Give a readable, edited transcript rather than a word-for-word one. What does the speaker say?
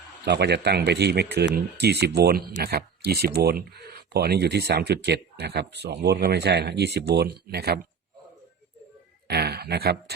เราก็จะตั้งไปที่ไม่เกิน 20 โวลต์นะครับ 20 โวลต์เพราะอันนี้อยู่ที่ 3.7 นะครับ 2 โวลต์ก็ไม่ใช่นะ 20 โวลต์นะครับ นะครับ